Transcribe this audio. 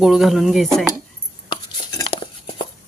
गूळ घालून घ्यायचा आहे.